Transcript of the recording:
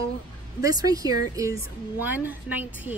This right here is $119.